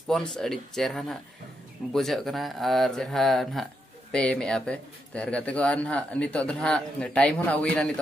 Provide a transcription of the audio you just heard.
ᱨᱮᱥᱯᱚᱱᱥ ᱟᱹᱰᱤ ᱪᱮᱦᱨᱟ ᱱᱟᱦᱟᱜ ᱵᱩᱡᱷᱟᱹᱜ ᱠᱟᱱᱟ ᱟᱨ ᱪᱮᱦᱨᱟ ᱱᱟᱦᱟᱜ ᱯᱮ ᱮᱢᱮᱜᱼᱟ ᱯᱮ᱾ ᱛᱚ ᱭᱟᱨ ᱜᱟᱛᱮ ᱠᱚ, ᱟᱨ ᱱᱟᱦᱟᱜ ᱱᱤᱛᱚᱜ ᱫᱚ ᱱᱟᱦᱟᱜ ᱴᱟᱭᱤᱢ ᱦᱚᱸ ᱱᱟᱦᱟᱜ ᱦᱩᱭᱱᱟ ᱱᱤᱛᱚᱜ᱾